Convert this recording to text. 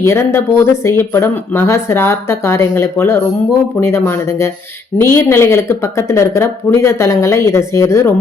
இறந்த போது செய்யப்படும் மகா சிரார்த்த காரியங்களை போல ரொம்பவும் புனிதமானதுங்க. நீர்நிலைகளுக்கு பக்கத்தில் இருக்கிற புனித தலங்களை இதை செய்யறது ரொம்ப